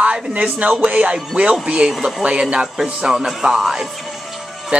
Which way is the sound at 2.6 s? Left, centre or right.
Centre.